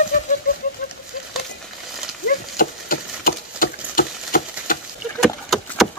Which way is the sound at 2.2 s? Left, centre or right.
Left.